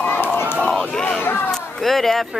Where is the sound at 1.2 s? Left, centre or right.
Left.